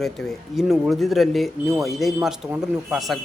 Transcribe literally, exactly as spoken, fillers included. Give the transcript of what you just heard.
ದೊರೆಯುತ್ತವೆ. ಇನ್ನು ಉಳಿದಿದ್ರಲ್ಲಿ ನೀವು ಐದೈದು ಮಾರ್ಕ್ಸ್ ತೊಗೊಂಡ್ರೆ ನೀವು ಪಾಸ್.